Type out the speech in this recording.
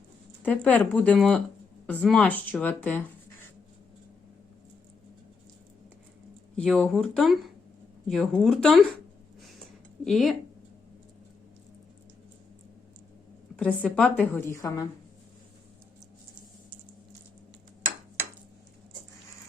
Тепер будемо змащувати йогуртом і присипати горіхами.